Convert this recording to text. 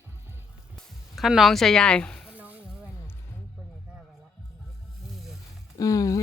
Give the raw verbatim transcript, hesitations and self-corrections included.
ข้าน้องใช่ยาย น้องอยู่เพื่อนน่ะมันเป็นแค่ไปละ นี่เดียว อืม